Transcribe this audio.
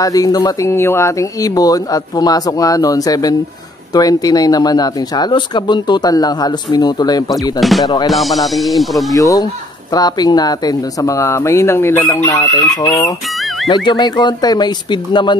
Aling dumating yung ating ibon at pumasok nga noon, 7:29 naman natin siya. Halos kabuntutan lang, halos minuto lang yung pagitan. Pero kailangan pa natin i-improve yung trapping natin dun sa mga mahinang nilalang natin. So medyo may konti, may speed naman.